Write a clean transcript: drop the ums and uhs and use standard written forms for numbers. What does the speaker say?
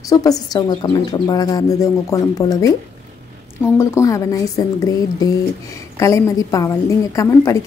Super sister, உங்கள் comment ரொம்ப அழகாக இருந்தது, உங்கள் கோலம் போலவே உங்களுக்கும் have a nice and great day. Kalaimathi Paval, நீங்கள் கமெண்ட் படிக்க.